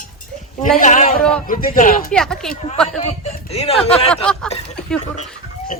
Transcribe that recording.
ಇನ್ನ ಇವ್ರಿಬ್ರು ಯಾಕೆ ಹಿಂಗ್ ಮಾಡ್ಬೋದು? ಇವ್ರು.